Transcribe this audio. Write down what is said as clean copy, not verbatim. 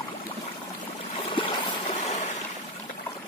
(no speech)